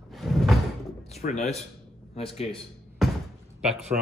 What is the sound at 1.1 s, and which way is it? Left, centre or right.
Speech, left.